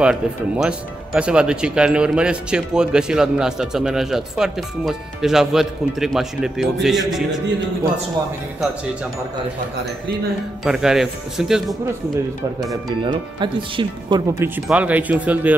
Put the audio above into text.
Foarte frumos. Ca să vadă cei care ne urmăresc ce pot găsi la dumneavoastră. Ați amenajat foarte frumos. Deja văd cum trec mașinile pe 85. Grădină, uitați oamenii, uitați aici în parcare, parcare plină. Parcare. Sunteți bucuros când vedeți parcarea plină, nu? Haideți și în corpul principal, că aici e un fel de